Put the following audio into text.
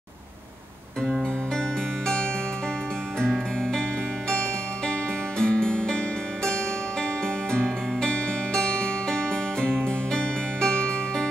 (no speech)